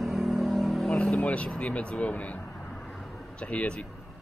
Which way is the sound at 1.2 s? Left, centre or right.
Left.